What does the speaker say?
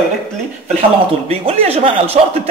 Directly في الحل على طول. بيقول لي يا جماعة الشرط بتاع.